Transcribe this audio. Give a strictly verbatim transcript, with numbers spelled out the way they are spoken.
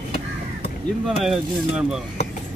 இருந்தா நான் வச்சு என்ன பாருங்க.